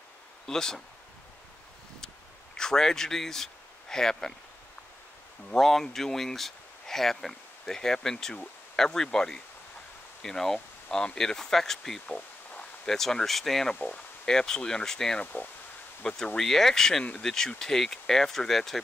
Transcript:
Listen, tragedies happen. Wrongdoings happen. They happen to everybody, you know. It affects people. That's understandable, absolutely understandable. But the reaction that you take after that type